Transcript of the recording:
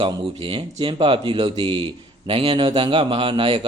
ဆောင်မှုဖြင့် ကျင်းပပြုလုပ်သည့် နိုင်ငံတော်သံဃမဟာနာယက။